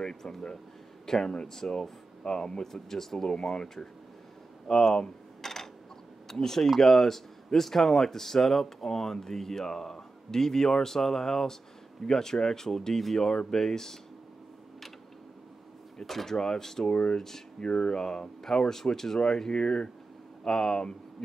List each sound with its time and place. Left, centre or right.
0.0 s speech: centre
5.4 s a sound: centre
6.2 s speech: centre
16.0 s speech: centre
16.9 s speech: left